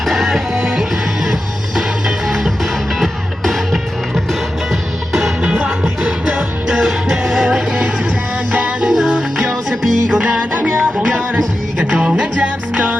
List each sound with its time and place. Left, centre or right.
0.0 s music: centre
5.4 s music: right
6.7 s music: centre
8.5 s music: right
8.9 s music: centre
10.5 s music: right